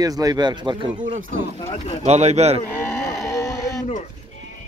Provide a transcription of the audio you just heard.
الله يبارك، تبارك الله، الله يبارك.